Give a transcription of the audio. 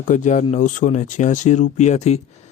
1986 રૂપિયાથી.